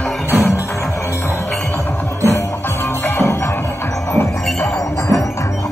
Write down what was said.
(no speech)